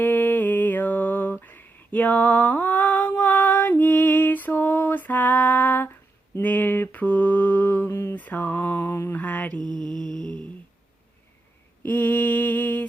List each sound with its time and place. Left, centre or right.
0.0 s mantra: left
8.1 s mantra: left
9.2 s mantra: centre
9.6 s mantra: right
11.8 s a sound: left